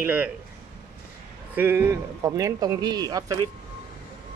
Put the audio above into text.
เลย คือผมเน้นตรงที่ off switch.